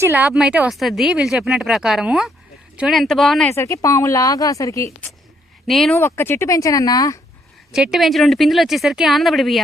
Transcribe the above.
లాభం అయితే వస్తుంది వీళ్ళు చెప్పినట్టు ప్రకారము. చూడండి ఎంత బాగున్నాయి అసలుకి, పాములాగా అసలుకి. నేను ఒక్క చెట్టు పెంచానన్నా, చెట్టు పెంచి 2 పిందులు వచ్చేసరికి ఆనందపడిపోయా.